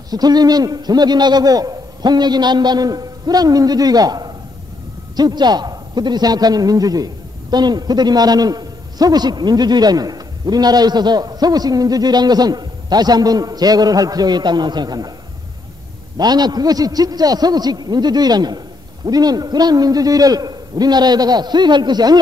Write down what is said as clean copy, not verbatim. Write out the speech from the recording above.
수틀리면 주먹이 나가고 폭력이 난무하는 그런 민주주의가 진짜 그들이 생각하는 민주주의 또는 그들이 말하는 서구식 민주주의라면 우리나라에 있어서 서구식 민주주의라는 것은 다시 한번 재고를 할 필요가 있다고 나는 생각합니다. 만약 그것이 진짜 서구식 민주주의라면 우리는 그러한 민주주의를 우리나라에다가 수입할 것이 아니라.